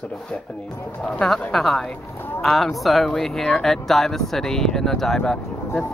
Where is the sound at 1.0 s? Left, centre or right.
Centre.